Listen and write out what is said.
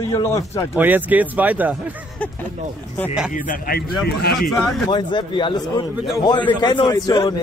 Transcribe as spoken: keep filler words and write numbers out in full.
Hier läuft seit Und jetzt geht's weiter. Genau. Serie nach einem Spiel. Moin Seppi, alles gut? Moin, wir kennen uns schon.